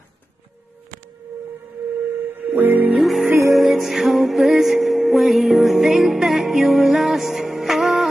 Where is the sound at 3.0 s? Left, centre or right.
Centre.